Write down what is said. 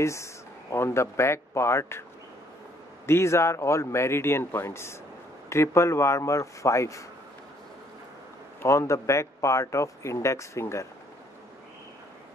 Is on the back part. These are all meridian points. Triple warmer 5 on the back part of index finger.